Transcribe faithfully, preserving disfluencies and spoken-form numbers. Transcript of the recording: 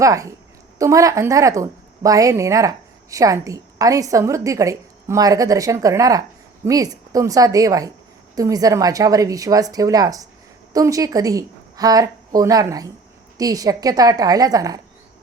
आहे. तुम्हाला अंधारातून बाहेर नेणारा, शांती आणि समृद्धीकडे मार्गदर्शन करणारा मीच तुमचा देव आहे. तुम्ही जर माझ्यावर विश्वास ठेवल्यास तुमची कधीही हार होणार नाही. ती शक्यता टाळल्या जाणार.